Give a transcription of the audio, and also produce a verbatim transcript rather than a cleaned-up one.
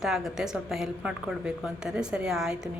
ಆಗುತ್ತೆ, ಸ್ವಲ್ಪ ಹೆಲ್ಪ್ ಮಾಡಿಕೊಡ್ಬೇಕು ಅಂತಾರೆ. ಸರಿ ಆಯಿತು.